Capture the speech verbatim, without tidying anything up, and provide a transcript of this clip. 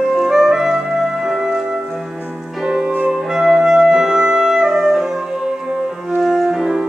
(no speech)